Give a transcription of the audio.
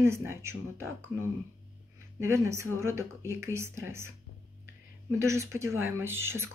Не знаю, чому так, ну, наверное, свого роду якийсь стрес. Ми дуже сподіваємось, що